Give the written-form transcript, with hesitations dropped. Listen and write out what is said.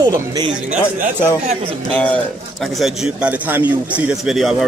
Amazing. That pack was amazing. Like I said, by the time you see this video, I've already